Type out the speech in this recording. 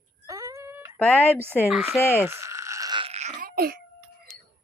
Five senses.